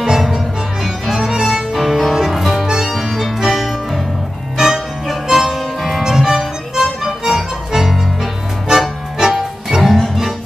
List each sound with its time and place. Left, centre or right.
0.0 s music: centre
1.7 s music: centre
2.6 s music: right
2.9 s music: centre
6.0 s music: centre
6.8 s music: centre
9.8 s music: centre